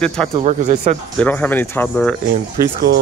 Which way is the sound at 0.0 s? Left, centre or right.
Centre.